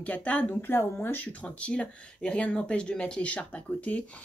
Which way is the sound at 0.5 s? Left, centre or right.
Left.